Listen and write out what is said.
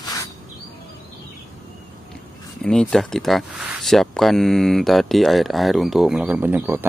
Ini sudah kita siapkan tadi air-air untuk melakukan penyemprotan.